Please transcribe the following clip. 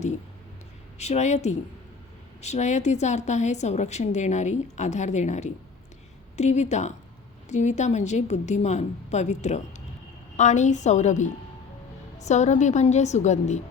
श्रयती. श्रयतीचा अर्थ आहे संरक्षण देणारी, आधार देणारी. त्रिविता. त्रिविता म्हणजे बुद्धिमान, पवित्र. आणि सौरभी. सौरभी म्हणजे सुगंधी.